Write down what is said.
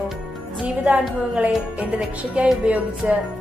ജീവിതാനുഭവങ്ങളെ എന്റെ രക്ഷയ്ക്കായി ഉപയോഗിച്ച്.